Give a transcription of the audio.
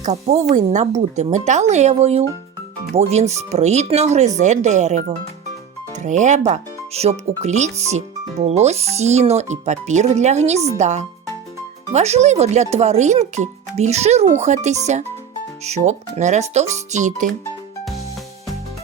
Повинна бути металевою, бо він спритно гризе дерево. Треба, щоб у клітці було сіно і папір для гнізда. Важливо для тваринки більше рухатися, щоб не розтовстіти.